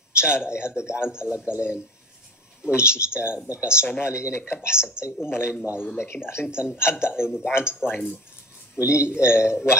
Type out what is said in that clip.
Chad ay hadda gacanta la galeen way jirtaa. Marka Soomaaliya inay ka baxsatay u malayn maayo, laakiin arrintan hadda aynu gacanta ku hayno weli waa.